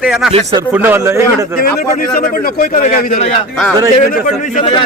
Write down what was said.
Please sir, पुन्हा एक minute जरा. देवेंद्र फडणवीसांना पण नकोय का वेगळा विदर्भ? देवेंद्र जरा एक मिनिट सर. फडणवीसांना पण.